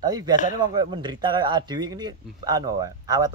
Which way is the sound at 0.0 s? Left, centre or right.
Centre.